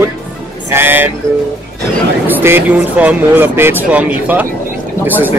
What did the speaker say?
And stay tuned for more updates from IFFA. This is